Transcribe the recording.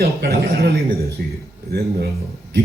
ಅಲ್ಲ, ಅದ್ರಲ್ಲಿ ಏನಿದೆ? ಸಿ, ಇದೇನು.